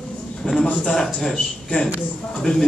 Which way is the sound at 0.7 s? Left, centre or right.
Centre.